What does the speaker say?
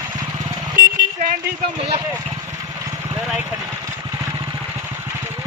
Sandy जमला. आहे खाली.